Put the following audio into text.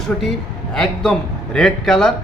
অংশটি একদম red colour.